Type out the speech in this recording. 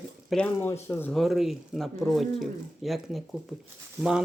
Прямо ось з гори напротив. Як не купити.